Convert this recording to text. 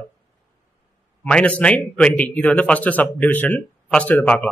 -9 20. இது வந்து first sub division. First இது பார்க்கலாம்.